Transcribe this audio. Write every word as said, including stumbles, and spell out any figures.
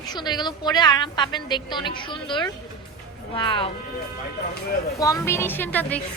সুন্দর, এগুলো পরে আরাম পাবেন, দেখতে অনেক সুন্দর। ওয়াও, কম্বিনেশনটা।